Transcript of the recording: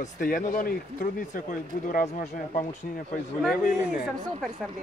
Ste jedna od onih trudnica koje budu razmažene, pa mučnine, pa izvoljeva ili ne? Nisam, super sam bila.